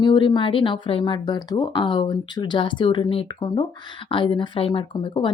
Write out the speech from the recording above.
ಉರಿ ಮಾಡಿ ನಾವು ಫ್ರೈ ಮಾಡಬಾರ್ದು, ಒಂಚೂರು ಜಾಸ್ತಿ ಉರಿನೇ ಇಟ್ಕೊಂಡು ಇದನ್ನು ಫ್ರೈ ಮಾಡ್ಕೊಬೇಕು.